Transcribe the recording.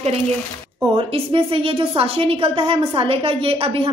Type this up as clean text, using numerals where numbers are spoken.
करेंगे। और इसमें से ये जो साशे निकलता है मसाले का, ये अभी हम।